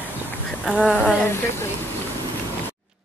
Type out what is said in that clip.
Berkeley.